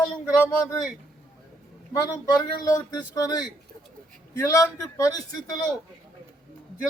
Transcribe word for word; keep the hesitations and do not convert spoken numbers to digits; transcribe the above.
గ్రామాన్ని మనం పరిగణలోకి తీసుకొని ఇలాంటి పరిస్థితులు.